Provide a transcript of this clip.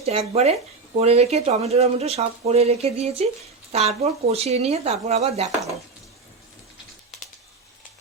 একবারে করে রেখে টমেটো টমেটো সব করে রেখে দিয়েছি। তারপর কষিয়ে নিয়ে তারপর আবার দেখাবো।